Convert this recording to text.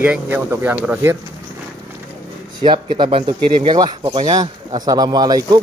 Geng ya, untuk yang grosir siap kita bantu kirim geng lah pokoknya. Assalamualaikum.